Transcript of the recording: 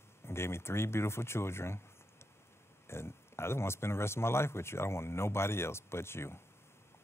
and gave me three beautiful children. And I just want to spend the rest of my life with you. I don't want nobody else but you.